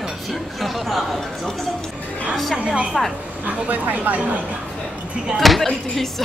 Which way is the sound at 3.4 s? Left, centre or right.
Right.